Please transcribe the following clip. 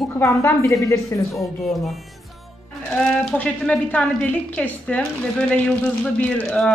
Bu kıvamdan bilebilirsiniz olduğunu. Poşetime bir tane delik kestim ve böyle yıldızlı bir